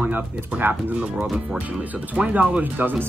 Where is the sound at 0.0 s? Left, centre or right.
Right.